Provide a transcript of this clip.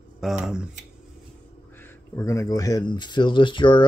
We're going to go ahead and fill this jar